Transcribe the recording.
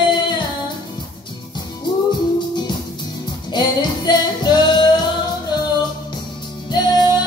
Woo-hoo. And it said no, no, no.